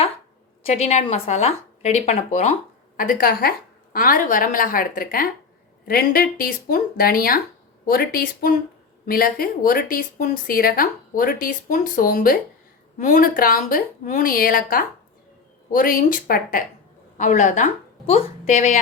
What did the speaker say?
Chettinad masala ready பண்ண போகிறோம். அதுக்காக 6 வரமிளகாய் எடுத்திருக்கேன். 2 டீஸ்பூன் தனியா, 1 டீஸ்பூன் மிளகு, 1 டீஸ்பூன் சீரகம், 1 டீஸ்பூன் சோம்பு, 3 கிராம்பு, 3 ஏலக்காய், 1 இன்ச் பட்டை. அவ்வளோதான். உப்பு தேவையான.